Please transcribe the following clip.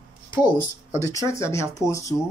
posed, or the threat that they have posed to